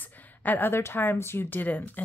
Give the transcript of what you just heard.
At other times you didn't.